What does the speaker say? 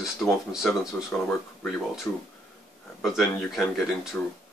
This is the one from the 7th, so it's going to work really well too. But then you can get into